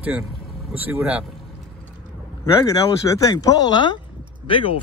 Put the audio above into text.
Tuna. We'll see what happens. Gregor, that was that thing pulled, huh? Big old.